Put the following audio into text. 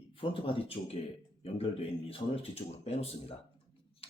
Front body 쪽에 연결되어 있는 이 선을 뒤쪽으로 빼놓습니다.